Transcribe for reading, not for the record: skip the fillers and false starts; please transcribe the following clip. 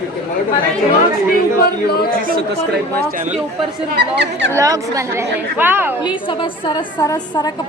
Vlogs के ऊपर vlogs के ऊपर vlogs के ऊपर सिर्फ व्लॉग्स। व्लॉग्स बन रहे हैं, वाओ। प्लीज सब सरस सरस सरक।